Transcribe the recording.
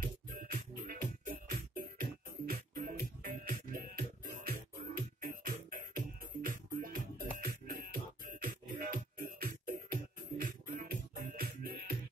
(no speech)